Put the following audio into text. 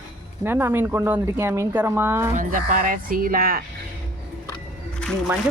என்னென்ன மீன் கொண்டு வந்திருக்கேன் மீன்காரம்மா? மஞ்சப்பாறை, சீலா. நீங்கள் மஞ்சள்.